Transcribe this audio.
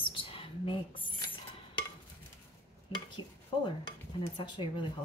Makes you keep fuller, and it's actually a really healthy.